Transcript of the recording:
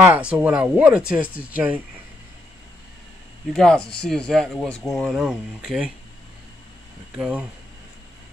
Alright, so when I water test this jank, you guys will see exactly what's going on, okay? Let go.